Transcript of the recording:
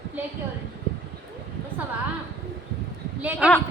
లేకే వస్తావా? లేకే.